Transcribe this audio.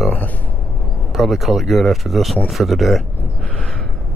So probably call it good after this one for the day.